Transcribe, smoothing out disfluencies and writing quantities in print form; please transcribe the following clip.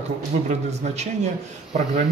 Выбранные значения.